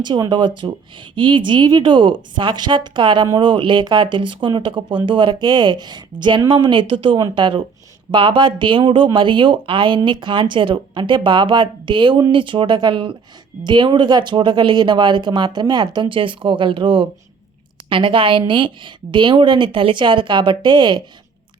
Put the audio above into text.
ఉండవచ్చు. ఈ జీవుడు సాక్షాత్కారమును లేక తెలుసుకొనుటకు పొందువరకే జన్మమునెత్తుతూ ఉంటారు. బాబా దేవుడు మరియు ఆయన్ని కాంచెరు. అంటే బాబా దేవుణ్ణి దేవుడిగా చూడగలిగిన వారికి మాత్రమే అర్థం చేసుకోగలరు. అనగా ఆయన్ని దేవుడని తలిచారు కాబట్టే.